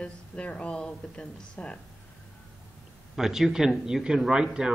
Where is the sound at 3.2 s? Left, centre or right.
Centre.